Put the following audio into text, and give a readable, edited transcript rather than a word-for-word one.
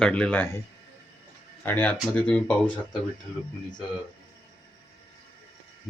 काढलेला आहे आणि आतमध्ये तुम्ही पाहू शकता विठ्ठल रुक्मिणीचं.